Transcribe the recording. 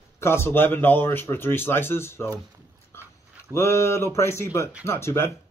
Costs $11 for 3 slices, so a little pricey, but not too bad.